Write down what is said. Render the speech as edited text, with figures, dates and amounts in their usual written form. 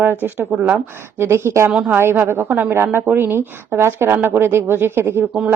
করার চেষ্টা করলাম যে দেখি কেমন হয়। এভাবে কখন আমি রান্না করিনি, তবে আজকে রান্না করে দেখবো যে খেতে কিরকম।